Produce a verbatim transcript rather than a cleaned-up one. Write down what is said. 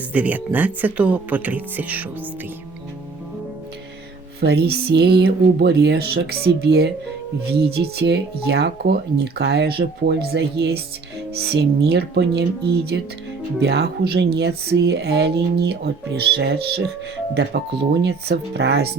З дев'ятнадцятого по тридцять шостий. Фарисеи убо реша к себе: видите, яко никая же польза есть, се мир по нем идет, бяху же неции эллини от пришедших, да поклонятся в праздник.